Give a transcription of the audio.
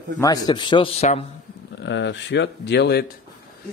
Мастер все сам шьет, делает.